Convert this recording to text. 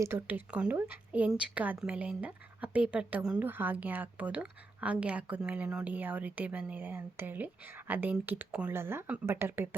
ತೊಟ್ಟಿಟ್ಕೊಂಡು ಹೆಂಚ್ಕಾದ್ಮೇಲೆಯಿಂದ ಆ ಪೇಪರ್ ತಗೊಂಡು ಹಾಗೆ ಹಾಕ್ಬೋದು. ಹಾಗೆ ಹಾಕಿದ್ಮೇಲೆ ನೋಡಿ ಯಾವ ರೀತಿ ಬಂದಿದೆ ಅಂತೇಳಿ. ಅದೇನು ಕಿತ್ಕೊಳ್ಳಲ್ಲ ಬಟರ್ ಪೇಪರ್.